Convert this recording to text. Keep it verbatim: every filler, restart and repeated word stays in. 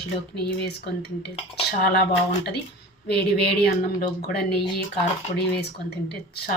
లోకి నెయ్యి వేసుకొని తింటే చాలా బాగుంటుంది. వేడి వేడి అన్నంలోకి కూడా నెయ్యి కారపొడి వేసుకొని తింటే చాలా.